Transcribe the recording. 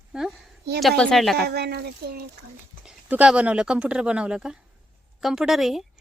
हं? चप्पल साईडला काढ. बनवलं ते नाही कळत. तू काय बनवलं? कम्प्युटर बनवलं का? कम्प्युटर आहे हे?